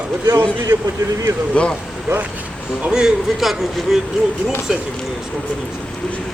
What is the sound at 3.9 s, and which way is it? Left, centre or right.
Speech, centre.